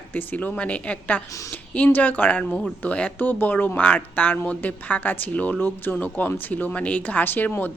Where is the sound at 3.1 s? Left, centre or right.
Left.